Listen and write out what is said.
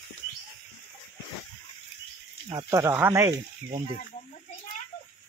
આ તો રહા નહીં ગોમતી.